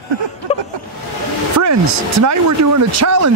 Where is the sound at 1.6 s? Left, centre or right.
Right.